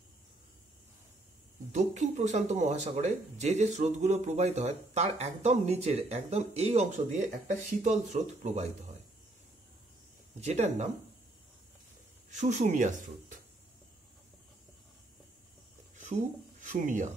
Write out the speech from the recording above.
দক্ষিণ প্রশান্ত মহাসাগরে যে যে স্রোতগুলো প্রবাহিত হয় তার একদম নিচের একদম এই অংশ দিয়ে একটা শীতল স্রোত প্রবাহিত হয়, যেটার নাম সুষুমিয়া স্রোত। সুষুমিয়া।